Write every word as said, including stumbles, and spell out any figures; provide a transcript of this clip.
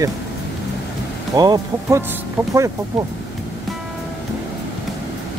어, 폭포, 폭포에 폭포.